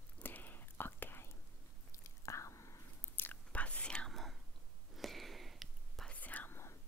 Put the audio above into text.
Ok, passiamo.